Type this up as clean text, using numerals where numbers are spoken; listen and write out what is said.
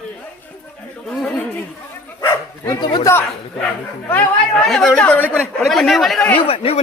ಬಂತು ಬಂತು. ಒಳಗೆ, ಒಳಗೆ, ಒಳಗೆ, ನೀವು ನೀವು.